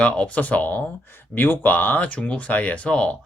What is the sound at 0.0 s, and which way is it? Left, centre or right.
Speech, left.